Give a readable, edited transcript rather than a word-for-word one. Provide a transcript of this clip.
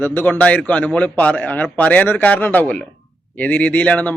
അതെന്തുകൊണ്ടായിരിക്കും അനുമോള് അങ്ങനെ പറയാനൊരു കാരണം ഉണ്ടാവുമല്ലോ. ഏത് രീതിയിലാണ്.